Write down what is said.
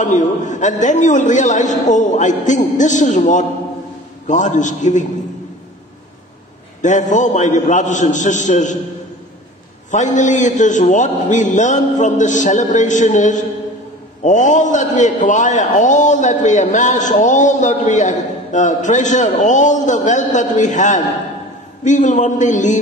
You, and then you will realize, oh, I think this is what God is giving me. Therefore, my dear brothers and sisters, finally it is what we learn from this celebration is all that we acquire, all that we amass, all that we treasure, all the wealth that we have, we will one day leave.